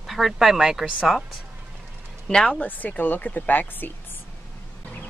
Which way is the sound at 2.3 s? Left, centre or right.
Centre.